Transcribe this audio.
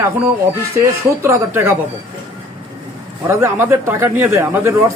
এখনো অফিস থেকে 70,000 টাকা পাবো। ওরা যে আমাদের টাকা নিয়ে যায়, আমাদের রড।